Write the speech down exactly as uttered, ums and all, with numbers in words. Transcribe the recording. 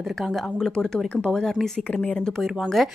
இருக்காங்க. அவங்கள பொறுத்த வரைக்கும் பவதாரணி சீக்கிரமே இறந்து போயிருவாங்க.